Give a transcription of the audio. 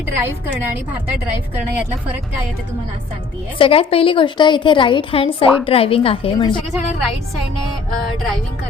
Drive करणं आणि भारतात ड्राईव्ह करणं यातला फरक काय आहे ते तुम्हाला आज सांगतेय. सगळ्यात पहिली गोष्ट, इथे right hand side driving आहे, म्हणजे सगळेजण राईट साईडने ड्रायव्हिंग.